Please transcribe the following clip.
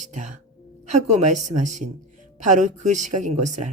하고 말씀하신 바로 그 시각인 것을.